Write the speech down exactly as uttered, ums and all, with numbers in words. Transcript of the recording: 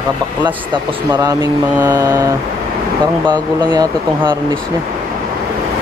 Nakabaklas, tapos maraming mga, parang bago lang yata tong harness niya.